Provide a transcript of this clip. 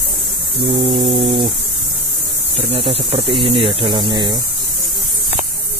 Luh, ternyata seperti ini ya dalamnya ya.